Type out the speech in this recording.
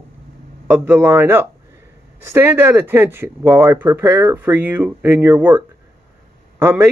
of the line up. Stand at attention while I prepare for you and your work. I'm